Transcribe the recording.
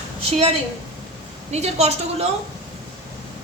Sharing, নিজের কষ্টগুলো।